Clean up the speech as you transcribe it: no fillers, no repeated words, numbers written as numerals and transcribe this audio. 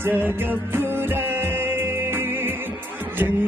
เจอกับผู้ใด ยัง